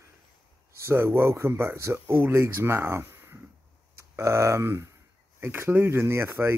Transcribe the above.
So, welcome back to All Leagues Matter, including the FA